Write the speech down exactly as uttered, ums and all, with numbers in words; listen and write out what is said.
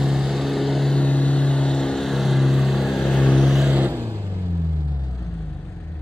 (no speech)